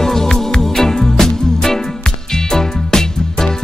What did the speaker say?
(no speech)